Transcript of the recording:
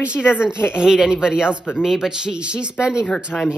She doesn't hate anybody else but me, but she's spending her time